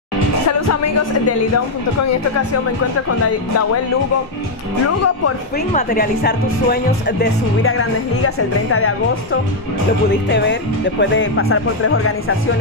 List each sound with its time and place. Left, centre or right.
4.8 s speech: left
5.7 s speech: centre